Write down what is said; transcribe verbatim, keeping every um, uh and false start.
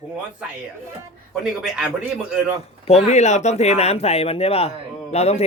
ผงร้อนใส่อ่ะ คนนี้ก็ไปอ่านพอดีบังเอิญเนาะ ผงที่เราต้องเทน้ำใส่มันใช่ป่ะ เราต้องเท